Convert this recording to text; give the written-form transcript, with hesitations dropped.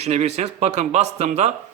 Düşünebilirsiniz. Bakın, bastığımda.